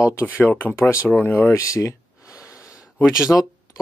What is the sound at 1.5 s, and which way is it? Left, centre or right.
Speech, left.